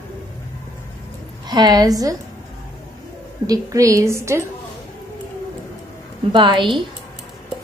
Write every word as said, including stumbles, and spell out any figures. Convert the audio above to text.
Has decreased by.